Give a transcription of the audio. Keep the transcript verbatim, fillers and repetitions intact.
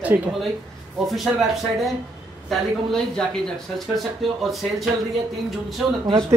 ठीक है। Telecom official website है टेलीकॉम लोइक, जाके सर्च कर सकते हो। और सेल चल रही है तीन जून से उनतीस।